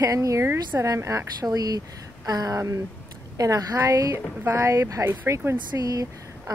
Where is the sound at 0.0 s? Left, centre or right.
Right.